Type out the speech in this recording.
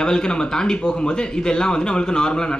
லெவலுக்கு நம்ம தாண்டி போகும்போது இதெல்லாம் வந்து நம்மளுக்கு நார்மலாக.